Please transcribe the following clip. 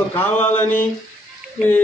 కావాలని.